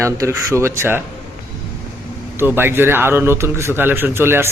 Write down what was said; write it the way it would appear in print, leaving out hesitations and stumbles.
আন্তরিক শুভেচ্ছা। তো বাইক জোনে আরও নতুন কিছু কালেকশন চলে আসছে।